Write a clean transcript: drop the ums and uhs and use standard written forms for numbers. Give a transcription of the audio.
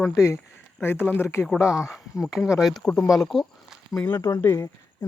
రైతులందరికీ కూడా, ముఖ్యంగా రైతు కుటుంబాలకు మిగిలినటువంటి.